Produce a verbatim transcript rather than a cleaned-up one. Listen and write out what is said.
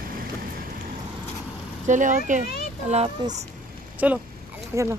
चले, ओके, अल्लाह हाफिज़। चलो, यल्ला।